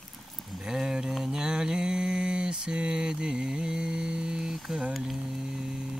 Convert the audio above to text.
Бернялись седикеле.